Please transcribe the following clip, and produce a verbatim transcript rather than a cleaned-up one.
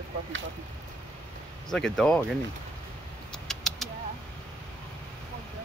Puppy, puppy. He's like a dog, isn't he? Yeah.